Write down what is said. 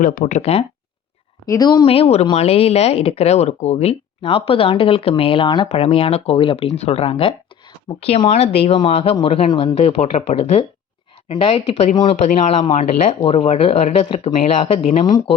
போட்டிருக்கேன். இதுவுமே ஒரு மலையில் இருக்கிற ஒரு கோவில். 40 ஆண்டுகளுக்கு மேலான பழமையான கோவில் அப்படின்னு சொல்கிறாங்க. முக்கியமான தெய்வமாக முருகன் வந்து போற்றப்படுது. 2013-14ஆம் ஆண்டில் ஒரு வருடத்திற்கு மேலாக தினமும்.